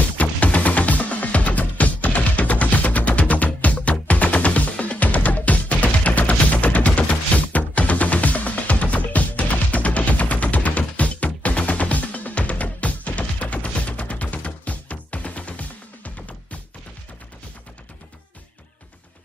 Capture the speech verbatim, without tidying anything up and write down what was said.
(no speech)